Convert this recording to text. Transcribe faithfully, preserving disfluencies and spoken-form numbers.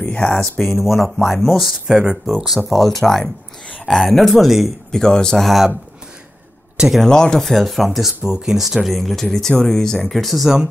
Has been one of my most favorite books of all time, and not only because I have taken a lot of help from this book in studying literary theories and criticism.